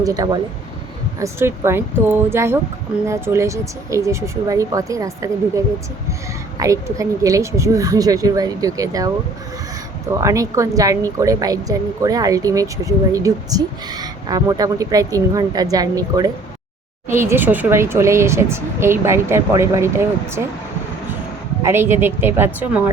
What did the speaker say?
যেটা বলে street point. তো যাই হোক, আমরা চলে এসেছি। এই যে শ্বশুরবাড়ির পথে রাস্তাতে ঢুকে গেছি, আর একটুখানি গেলেই শ্বশুরবাড়ি ঢুকে যাব। তো অনেকক্ষণ জার্নি করে, বাইক জার্নি করে আলটিমেট শ্বশুরবাড়ি ঢুকছি, মোটামুটি প্রায় 3 ঘন্টা জার্নি করে। এই যে শ্বশুরবাড়ি চলেই এসেছি। এই বাড়িটার পরের বাড়িটাই হচ্ছে। আর এই যে দেখতেই পাচ্ছ।